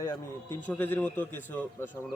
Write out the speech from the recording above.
আমি 300 কেজির মতো কেঁচো সংগ্রহ।